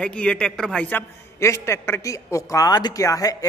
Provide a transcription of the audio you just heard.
है कि ये ट्रैक्टर भाई साहब, इस ट्रैक्टर की औकात क्या है।